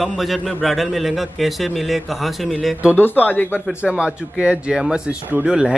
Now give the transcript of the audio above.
कम budget में bridal में लहंगा कैसे मिले, कहाँ से मिले? तो दोस्तों आज एक बार फिर से हम आ चुके हैं JMS studio.